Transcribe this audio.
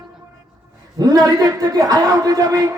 নারীদের থেকে হায়া উঠে যাবে।